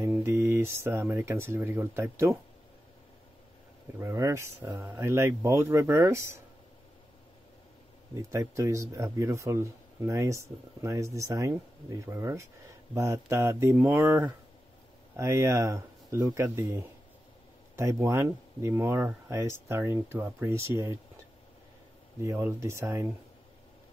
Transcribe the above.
In this American Silver Eagle Type 2 reverse. I like both reverse. The Type 2 is a beautiful, nice design, the reverse. But the more I look at the Type 1, the more I starting to appreciate the old design.